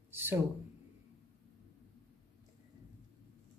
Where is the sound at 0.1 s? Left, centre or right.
Centre.